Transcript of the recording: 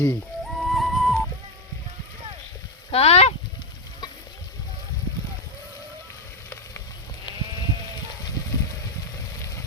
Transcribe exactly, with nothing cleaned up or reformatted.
काय?